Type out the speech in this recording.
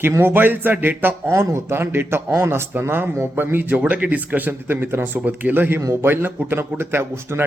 की मोबाईलचा data on होता आणि डेटा ऑन असताना मोबाईल, मी जेवढं काही डिस्कशन तिथं मित्रांसोबत केलं, हे मोबाईलनं कुठं ना कुठं त्या गोष्टींना.